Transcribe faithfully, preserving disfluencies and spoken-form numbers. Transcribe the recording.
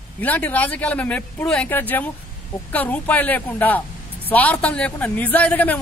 ఇలాంటి రాజకీయాలు మేము ఎప్పుడూ ఎంకరేజ్ చేయము. ఒక్క రూపాయి లేకుండా, స్వార్థం లేకుండా, నిజాయితీగా మేము.